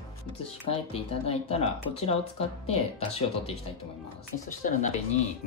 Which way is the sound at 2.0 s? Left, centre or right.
Centre.